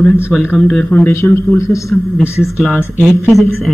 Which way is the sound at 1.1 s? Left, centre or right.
Left.